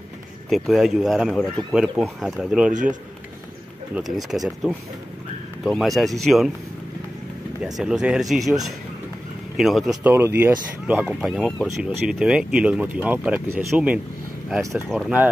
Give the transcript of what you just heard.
Te puede ayudar a mejorar tu cuerpo a través de los ejercicios, lo tienes que hacer tú. Toma esa decisión de hacer los ejercicios y nosotros todos los días los acompañamos por Siloé City TV y los motivamos para que se sumen a estas jornadas.